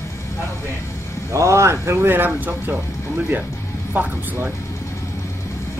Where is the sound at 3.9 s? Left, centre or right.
Right.